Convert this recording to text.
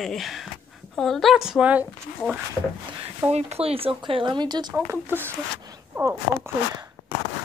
Oh, that's right. Can we please? Okay, let me just open this. Oh, okay.